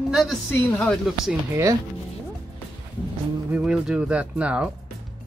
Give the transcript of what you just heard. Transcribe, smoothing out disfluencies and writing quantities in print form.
Never seen how it looks in here. No. We will do that now.